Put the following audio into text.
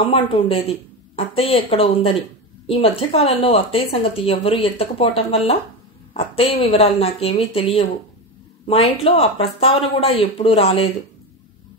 అమ్మ అంటూ ఉండేది అత్తయ్య ఎక్కడో ఉందని. ఈ మధ్యకాలంలో అత్తయ్య సంగతి ఎవ్వరూ ఎత్తకపోవటం వల్ల అత్తయ్య వివరాలు నాకేమీ తెలియవు. మా ఇంట్లో ఆ ప్రస్తావన కూడా ఎప్పుడూ రాలేదు.